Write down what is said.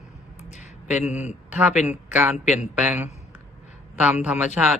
ถ้าเป็นการเปลี่ยนแปลง ตามธรรมชาติ